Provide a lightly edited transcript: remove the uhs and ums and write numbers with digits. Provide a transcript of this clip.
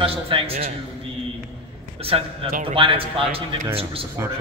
Special thanks to the Binance Cloud team. They've been super supportive.